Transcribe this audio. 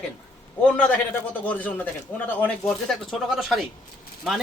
ওড়না দেখেন, এটা কত গর্জিয়াস ওড়না দেখেন, ওড়নাটা অনেক গর্জিয়াস, একটা ছোটখাটো শাড়ি মানে।